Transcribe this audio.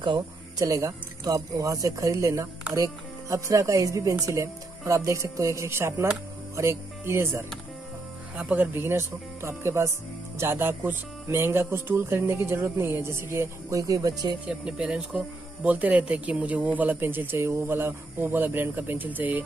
का हो चलेगा, तो आप वहाँ से खरीद लेना। और एक अप्सरा का SB pencil है और आप देख सकते हो एक शार्पनर और एक इरेजर। आप अगर बिगिनर्स हो तो आपके पास ज़्यादा कुछ महंगा कुछ टूल खरीदने की जरूरत नहीं है। जैसे कि कोई कोई बच्चे अपने पेरेंट्स को बोलते रहते हैं कि मुझे वो वाला पेंसिल चाहिए, वो वाला ब्रांड का पेंसिल चाहिए।